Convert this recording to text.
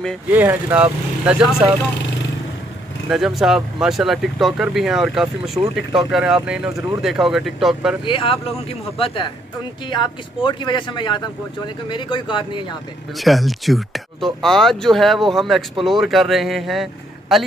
में। ये हैं जनाब नजम साहब। नजम साहब माशाल्लाह टिकटॉकर भी हैं और काफ़ी मशहूर टिकटॉकर हैं, आपने इन्हें ज़रूर देखा होगा टिकटॉक पर। ये आप लोगों की मोहब्बत है, उनकी आपकी सपोर्ट की वजह से मैं यहाँ तक पहुँचा हूँ, लेकिन मेरी कोई औकात नहीं है यहाँ पे। चल झूठ। तो आज जो है वो हम एक्सप्लोर कर रहे हैं।